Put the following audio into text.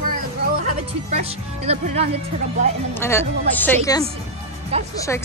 Where a girl will have a toothbrush and they'll put it on the turtle butt and then the turtle will like shake. Shakes.